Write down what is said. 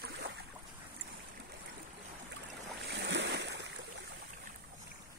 (no speech)